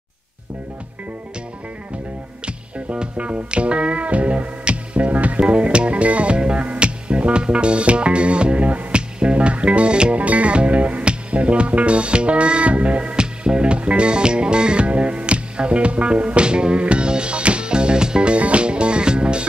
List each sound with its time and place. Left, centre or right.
2.4 s music: right